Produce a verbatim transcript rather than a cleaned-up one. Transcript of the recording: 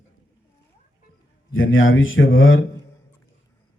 ज्यांनी आयुष्यभर.